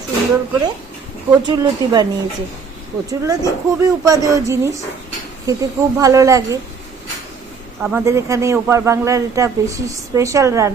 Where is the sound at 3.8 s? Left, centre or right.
Centre.